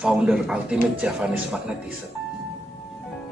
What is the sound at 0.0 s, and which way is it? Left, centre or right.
A man's voice, centre.